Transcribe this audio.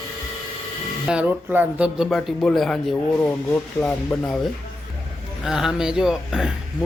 આ રોટલા ને ધબધબાટી બોલે સાંજે, ઓરો ને રોટલા ને બનાવે. આ સામે જો.